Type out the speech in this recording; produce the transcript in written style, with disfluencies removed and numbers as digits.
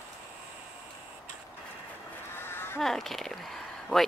Okay, wait.